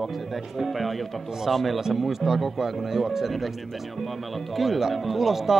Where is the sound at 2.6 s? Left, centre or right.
Centre.